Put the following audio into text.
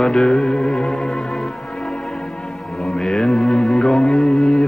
Död. Om en gång i.